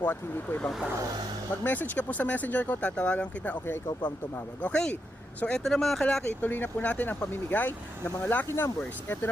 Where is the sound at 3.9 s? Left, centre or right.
Left.